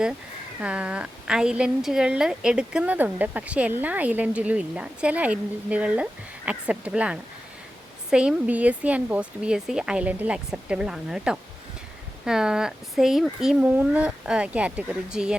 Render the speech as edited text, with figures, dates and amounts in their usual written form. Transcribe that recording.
ഐലൻഡുകളിൽ എടുക്കുന്നതുണ്ട്, പക്ഷേ എല്ലാ ഐലൻഡിലും ഇല്ല. ചില ഐലൻഡുകളിൽ അക്സെപ്റ്റബിൾ ആണ്. Same BSc and post BSc ഐലൻഡിൽ acceptable ആണ് കേട്ടോ. സെയിം ഈ മൂന്ന് കാറ്റഗറി GN.